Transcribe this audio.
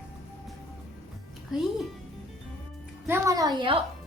เฮ้ย เริ่มอร่อยแล้ว